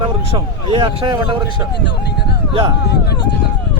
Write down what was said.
వృక్షం, ఏ అక్షయ వటవృక్షం. కింద ఉన్నాయి కదా. యా. ఇక్కడి నుంచి దర్శనం.